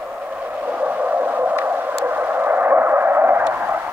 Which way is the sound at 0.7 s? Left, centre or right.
Centre.